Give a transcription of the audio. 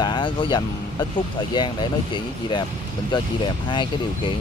Đã có dành ít phút thời gian để nói chuyện với chị Đẹp. Mình cho chị Đẹp hai cái điều kiện.